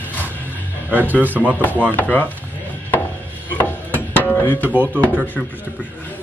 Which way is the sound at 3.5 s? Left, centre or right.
Left.